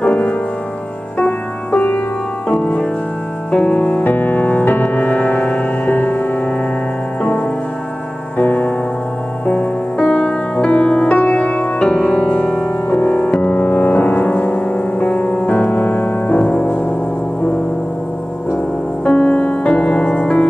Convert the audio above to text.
(no speech)